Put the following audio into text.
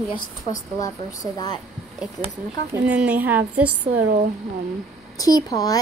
You just twist the lever so that it goes in the coffee. And then they have this little teapot.